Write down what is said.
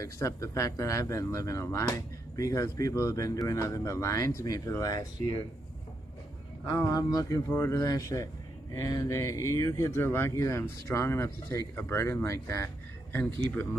Accept the fact that I've been living a lie because people have been doing nothing but lying to me for the last year. Oh, I'm looking forward to that shit. And you kids are lucky that I'm strong enough to take a burden like that and keep it moving.